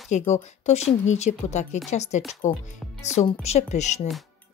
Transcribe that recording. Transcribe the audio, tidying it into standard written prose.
To sięgnijcie po takie ciasteczko. Są przepyszne.